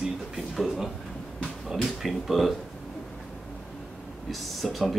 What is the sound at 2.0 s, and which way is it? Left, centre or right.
Speech, centre.